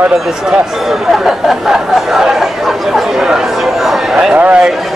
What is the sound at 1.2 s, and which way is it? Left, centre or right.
Speech, centre.